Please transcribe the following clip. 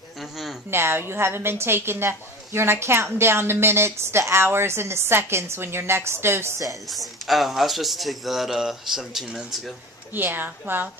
Mm-hmm. No, you haven't been taking the... You're not counting down the minutes, the hours, and the seconds when your next dose is. Oh, I was supposed to take that 17 minutes ago. Yeah, well,